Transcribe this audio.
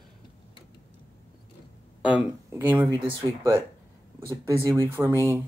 Game review this week, but it was a busy week for me.